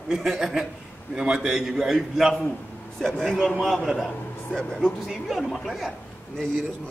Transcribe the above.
Mi no man taigi yu, a yu lafu. Is niet normaal, brada. Loktu 7 yuru no makkelijk, ya. Nee, hier is